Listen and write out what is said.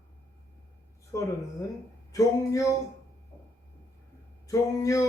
수어로는 종류, 종류.